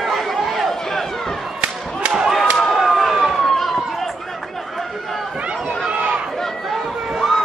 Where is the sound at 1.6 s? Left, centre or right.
Right.